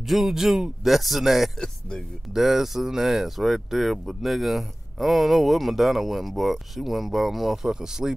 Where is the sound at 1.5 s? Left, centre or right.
Centre.